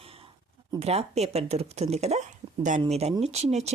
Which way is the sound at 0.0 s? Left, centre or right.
Right.